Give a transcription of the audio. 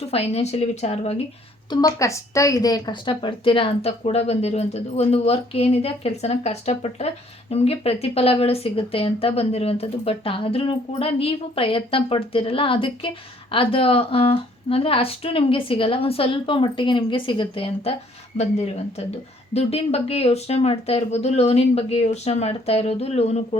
Financially ವಿಚಾರವಾಗಿ ತುಂಬ ಕಷ್ಟ ಇದೆ, ಕಷ್ಟಪಡ್ತೀರಾ ಅಂತ ಕೂಡ ಬಂದಿರುವಂಥದ್ದು. ಒಂದು ವರ್ಕ್ ಏನಿದೆ, ಆ ಕೆಲಸನ ಕಷ್ಟಪಟ್ಟರೆ ನಿಮಗೆ ಪ್ರತಿಫಲಗಳು ಸಿಗುತ್ತೆ ಅಂತ ಬಂದಿರುವಂಥದ್ದು. ಬಟ್ ಆದ್ರೂ ಕೂಡ ನೀವು ಪ್ರಯತ್ನ ಪಡ್ತೀರಲ್ಲ, ಅದಕ್ಕೆ ಅದು ಅಂದರೆ ಅಷ್ಟು ನಿಮಗೆ ಸಿಗಲ್ಲ, ಒಂದು ಸ್ವಲ್ಪ ಮಟ್ಟಿಗೆ ನಿಮಗೆ ಸಿಗುತ್ತೆ ಅಂತ ಬಂದಿರುವಂಥದ್ದು. ದುಡ್ಡಿನ ಬಗ್ಗೆ ಯೋಚನೆ ಮಾಡ್ತಾ ಇರ್ಬೋದು, ಲೋನಿನ ಬಗ್ಗೆ ಯೋಚನೆ ಮಾಡ್ತಾ ಇರೋದು, ಲೋನು ಕೂಡ.